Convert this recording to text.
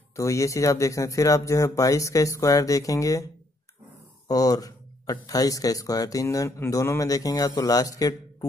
तो ये चीज़ आप देख सकते हैं। फिर आप जो है 22 का स्क्वायर देखेंगे और 28 का स्क्वायर, तो इन दोनों में देखेंगे आप तो लास्ट के 2।